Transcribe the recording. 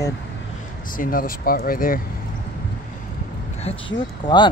See another spot right there. Got you iguana.